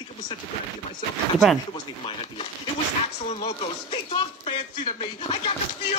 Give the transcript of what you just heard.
It was such a good idea myself. Japan. It wasn't even my idea. It was Axel and Loco's. They talked fancy to me. I got confused.